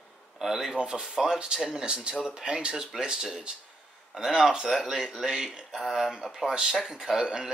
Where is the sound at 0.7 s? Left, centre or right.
Right.